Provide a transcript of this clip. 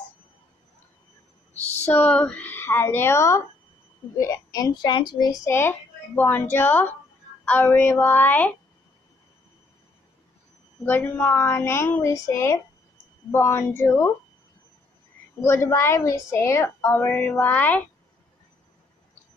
So hello, in French we say bonjour, au revoir. Good morning we say bonjour. Goodbye we say au revoir.